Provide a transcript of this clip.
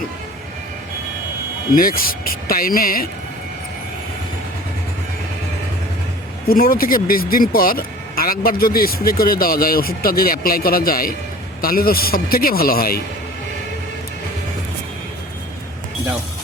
Next টাইমে 15 থেকে 20 দিন পর আরেকবার যদি স্প্রে করে দেওয়া যায়, ওষুধটা যদি অ্যাপ্লাই করা যায়, তাহলে তো সব থেকে ভালো হয়। দাও।